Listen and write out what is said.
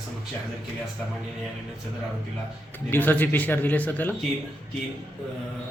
समक्ष हजर केले असता मान्य न्यायालयाने सदर आरोपीला दिवसाचे PCR दिले सर त्याला? 3 3.